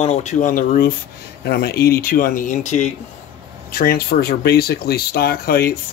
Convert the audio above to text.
102 on the roof, and I'm at 82 on the intake. Transfers are basically stock height.